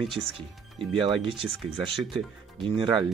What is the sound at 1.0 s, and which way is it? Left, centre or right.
Speech, centre.